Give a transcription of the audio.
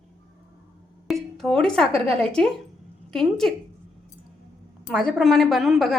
थोडी साखर घालायची किंचित. माझ्याप्रमाणे बनवून बघा.